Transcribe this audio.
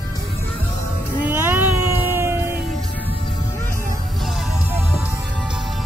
Yay!